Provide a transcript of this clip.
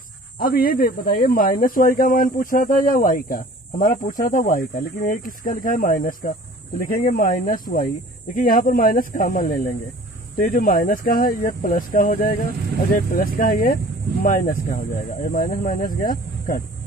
अब ये बताइए माइनस वाई का मान पूछ रहा था या वाई का? हमारा पूछ रहा था वाई का, लेकिन ये किसका लिखा है? माइनस का, तो लिखेंगे माइनस वाई। देखिए यहाँ पर माइनस कॉमन ले लेंगे तो ये जो माइनस का है ये प्लस का हो जाएगा और जो प्लस का है ये माइनस का हो जाएगा। ये माइनस माइनस गया कट।